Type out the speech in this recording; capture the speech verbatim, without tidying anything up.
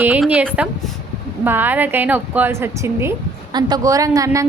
ఏం చేస్తాం, బాధకైనా ఒప్పుకోవాల్సి వచ్చింది. అంత ఘోరంగా అన్నం.